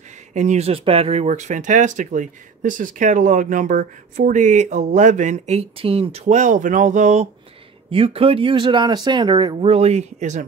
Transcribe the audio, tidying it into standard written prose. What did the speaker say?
and use this battery. Works fantastically. This is catalog number 4811-1812, and although you could use it on a sander, it really isn't.